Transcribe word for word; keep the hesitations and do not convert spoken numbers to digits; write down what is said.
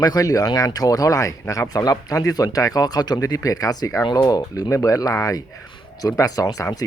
ไม่ค่อยเหลืองานโชว์เท่าไหร่นะครับสำหรับท่านที่สนใจก็เข้าชมได้ที่เพจคลาสสิกอังโลหรือไม่เบอร์ไลน์ ศูนย์ แปด สอง สาม สี่